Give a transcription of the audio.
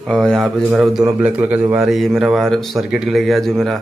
और यहाँ पे जो मेरा दोनों ब्लैक कलर का जो वायर है, ये मेरा वायर सर्किट के लिए गया, जो मेरा।